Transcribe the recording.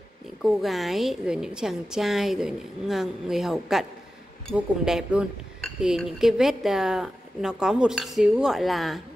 Những cô gái, rồi những chàng trai, rồi những người hầu cận, vô cùng đẹp luôn. Thì những cái vết nó có một xíu gọi là.